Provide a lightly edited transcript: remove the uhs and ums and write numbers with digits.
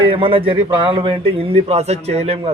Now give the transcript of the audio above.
ఏమన్నా జరిగి ప్రాణాలు పోయింటే ఇన్ని ప్రాసెస్ చేయలేము కదా.